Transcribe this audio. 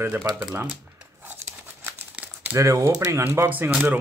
இதை பார்த்துடலாம். இதோடைய ஓப்பனிங் அன்பாக்சிங் வந்து ரொம்ப